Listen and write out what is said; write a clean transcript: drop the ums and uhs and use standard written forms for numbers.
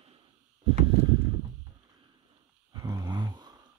Oh wow.